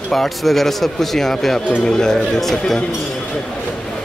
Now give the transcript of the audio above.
Parts वगैरह सब कुछ यहाँ पे आपको मिल जाएगा, देख सकते हैं।